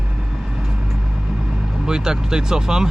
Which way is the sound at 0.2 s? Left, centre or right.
Centre.